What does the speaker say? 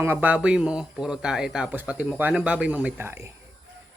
Mga baboy mo, puro tae, tapos pati mukha ng baboy mo may tae.